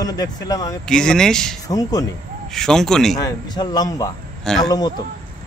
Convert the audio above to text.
দেখছিলাম আমি। কি জিনিস? শঙ্কুনি। শঙ্কুনি? হ্যাঁ, বিশাল লম্বা, হ্যাঁ। কালো মতন।